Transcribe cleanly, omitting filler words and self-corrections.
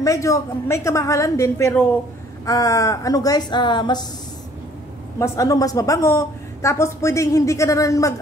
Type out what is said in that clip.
Medyo may kamahalan din pero ano guys, mas mabango. Tapos pwedeng hindi ka na rin mag